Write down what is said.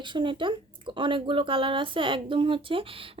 এটা অনেকগুলো কালার আছে, একদম হচ্ছে।